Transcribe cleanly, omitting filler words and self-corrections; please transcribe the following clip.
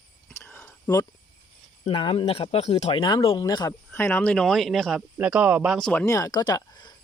ลด น้ำนะครับ ก็คือถอยน้ำลงนะครับ ให้น้ำน้อยๆนะครับ แล้วก็บางสวนเนี่ยก็จะ